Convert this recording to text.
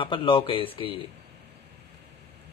पर लॉक है इसके ये।